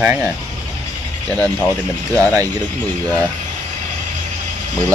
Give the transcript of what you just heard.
Tháng à. Cho nên thôi thì mình cứ ở đây với đúng 10.